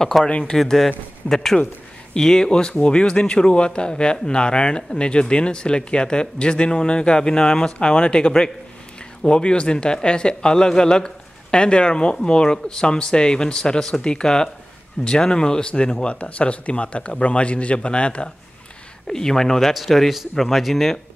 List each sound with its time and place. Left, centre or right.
0.2 s speech: left
0.6 s speech: centre
19.0 s a man's voice: centre